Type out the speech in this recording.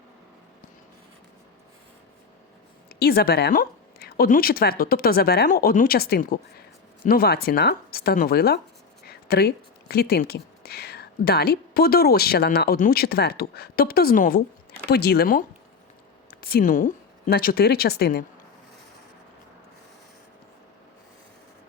І заберемо 1 четверту, тобто заберемо одну частинку. Нова ціна становила 3 клітинки. Далі подорожчала на 1 четверту, тобто знову поділимо ціну на 4 частини.